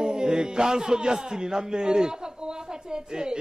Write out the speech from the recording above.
Kanso Justin Nammeere. Owakateeteeyi.